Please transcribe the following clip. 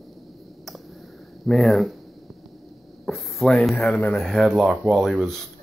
Man, Flame had him in a headlock while he was